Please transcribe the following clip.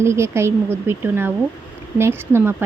ಅಲ್ಲಿಗೆ ಕೈ ಮುಗಿದ್ಬಿಟ್ಟು ನಾವು ನೆಕ್ಸ್ಟ್ ನಮ್ಮ.